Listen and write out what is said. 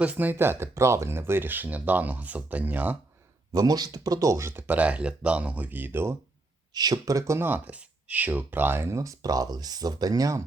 Ви знайдете правильне вирішення даного завдання, ви можете продовжити перегляд даного відео, щоб переконатись, що ви правильно справились з завданням.